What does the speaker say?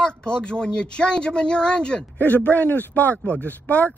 Plugs when you change them in your engine. Here's a brand new spark plug. The spark